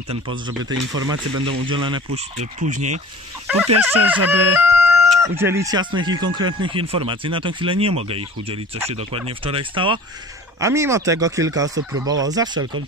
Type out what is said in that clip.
Ten post, żeby te informacje będą udzielane później. Po pierwsze, żeby udzielić jasnych i konkretnych informacji. Na tę chwilę nie mogę ich udzielić, co się dokładnie wczoraj stało. A mimo tego kilka osób próbowało za wszelką